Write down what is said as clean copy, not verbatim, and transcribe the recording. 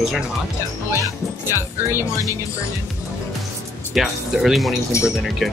Those are not. Yeah. Oh yeah. Yeah. Early morning in Berlin. Yeah, the early mornings in Berlin are good.